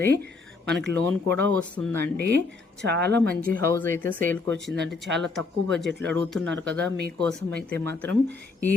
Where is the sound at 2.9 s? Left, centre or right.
Right.